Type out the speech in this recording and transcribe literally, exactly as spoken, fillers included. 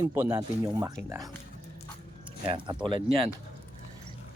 Po natin yung makina. Ayan, katulad niyan.